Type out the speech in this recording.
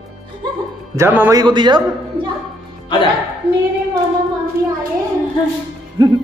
जा मामा की गोदी जा। जा। आजा। मेरे मामा मामी आए।